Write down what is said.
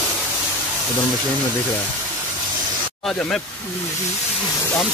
उधर मशीन में दिख रहा है। आज हमें हम।